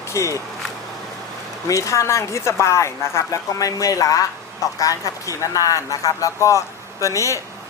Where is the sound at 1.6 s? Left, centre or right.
Left.